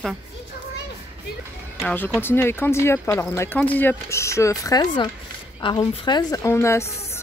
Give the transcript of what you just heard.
Alors je continue avec Candy Up. Alors on a Candy Up fraise, arôme fraise. On a